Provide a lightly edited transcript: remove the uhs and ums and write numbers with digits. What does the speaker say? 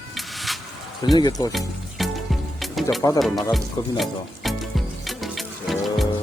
저녁에 또 혼자 바다로 나가서 겁이 나서 저.